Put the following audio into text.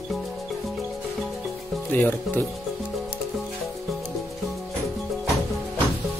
Earth.